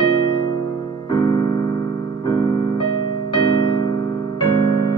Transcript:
(no speech)